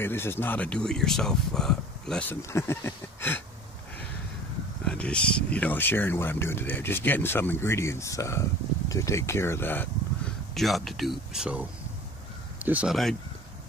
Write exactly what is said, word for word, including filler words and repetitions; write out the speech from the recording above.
This is not a do-it-yourself uh, lesson. I'm just, you know, sharing what I'm doing today. I'm just getting some ingredients uh, to take care of that job to do. So just thought I'd